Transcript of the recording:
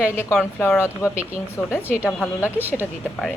চাইলে কর্নফ্লাওয়ার অথবা baking soda, যেটা ভালো লাগে সেটা দিতে পারেন।